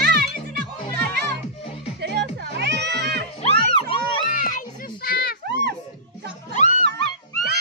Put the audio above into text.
Alisin ako tayo! Seryoso? Ay, sus!